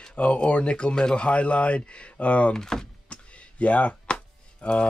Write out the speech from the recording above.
Or nickel metal halide. Yeah.